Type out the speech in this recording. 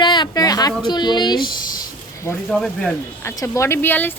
প্রায় আপনার 48, বডিটা হবে 42। আচ্ছা, বডি 42।